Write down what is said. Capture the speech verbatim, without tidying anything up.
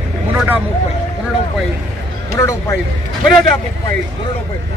మున్నూట ముప్పై, మున్నూట ముప్పై, మున్నూట ముప్పై, మున్నూట ముప్పై, మున్నూట ముప్పై.